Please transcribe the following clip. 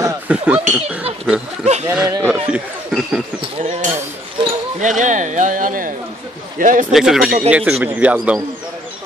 Nie, nie, nie. Nie, nie, nie. Nie, nie, ja nie. Ja jestem Nie chcesz być gwiazdą.